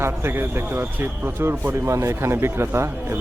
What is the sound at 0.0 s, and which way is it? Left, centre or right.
A man's voice, right.